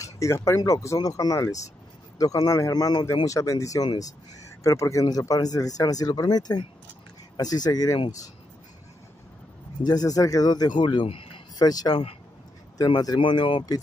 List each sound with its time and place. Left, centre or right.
0.0 s speech: left
3.3 s speech: left
9.8 s speech: left
11.6 s speech: left
13.2 s speech: left